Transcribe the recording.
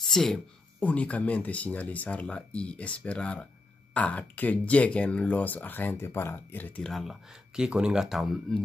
C. Únicamente señalizarla y esperar a que lleguen los agentes para retirarla. Ke koni nga tan.